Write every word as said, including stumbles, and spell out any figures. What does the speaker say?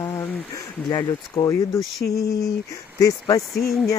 Для людської душі ти спасіння.